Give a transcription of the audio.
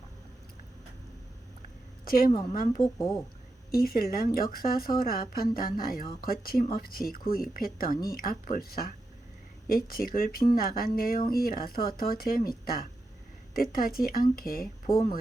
제목만 보고 이슬람 역사서라 판단하여 거침없이 구입했더니 아뿔싸. 예측을 빗나간 내용이라서 더 재밌다. 뜻하지 않게 봄의.